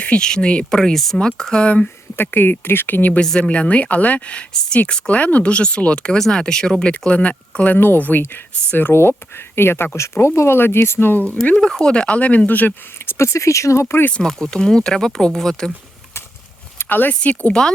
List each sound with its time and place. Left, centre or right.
0.0 s speech: centre
1.6 s speech: left
2.1 s speech: left
3.2 s speech: centre
6.1 s speech: centre; by 11.3 s left
11.5 s speech: centre; by 12.7 s left
13.1 s speech: left
14.1 s speech: centre
16.7 s a sound: left
17.2 s speech: left